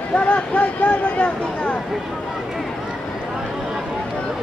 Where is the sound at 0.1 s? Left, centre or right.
Left.